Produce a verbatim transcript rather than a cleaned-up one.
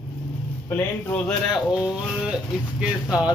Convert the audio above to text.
Plane trouser है और इसके साथ।